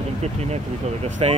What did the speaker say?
Within 15 minutes of each other, the same.